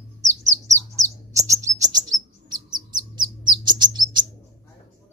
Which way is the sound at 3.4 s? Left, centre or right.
Centre.